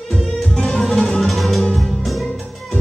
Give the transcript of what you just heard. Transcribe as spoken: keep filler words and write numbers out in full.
(no speech)